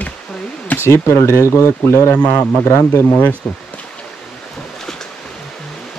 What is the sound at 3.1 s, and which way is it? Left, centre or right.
Speech, left.